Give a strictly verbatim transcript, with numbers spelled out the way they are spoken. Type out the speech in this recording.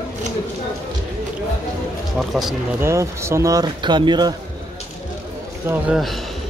Аркасында да сонар, камера дагы.